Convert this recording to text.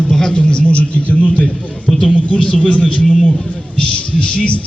Багато не зможуть і тягнути по тому курсу, визначеному 6.